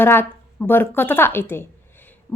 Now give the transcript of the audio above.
घरात बरकतता येते.